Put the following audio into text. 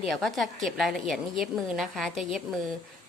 เดี๋ยวก็จะเก็บรายละเอียดนี่เย็บมือนะคะ จะเย็บมือ